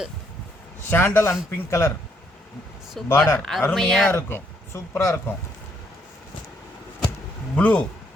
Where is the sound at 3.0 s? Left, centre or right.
Centre.